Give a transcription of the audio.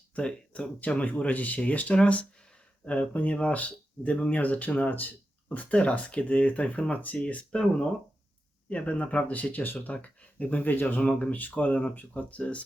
To chciałbym urodzić się jeszcze raz, ponieważ gdybym miał zaczynać od teraz, kiedy ta informacja jest pełno, ja bym naprawdę się cieszył, tak? Jakbym wiedział, że mogę mieć w szkole na przykład.